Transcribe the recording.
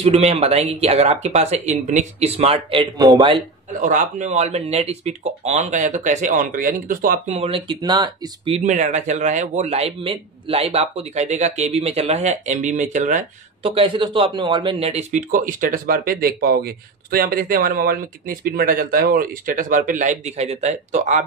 इस वीडियो में हम बताएंगे कि अगर आपके पास है Infinix smart 8 mobile और आप अपने मोबाइल में नेट स्पीड को ऑन करें तो कैसे ऑन करें, यानी कि दोस्तों आपके मोबाइल में कितना स्पीड में डाटा चल रहा है वो लाइव आपको दिखाई देगा, केबी में चल रहा है या एमबी में चल रहा है। तो कैसे दोस्तों अपने मोबाइल में नेट स्पीड को स्टेटस बार पे देख पाओगे। दोस्तों यहाँ पे देखते हैं हमारे मोबाइल में कितनी स्पीड में डाटा चलता है और स्टेटस बार पे लाइव दिखाई देता है। तो आप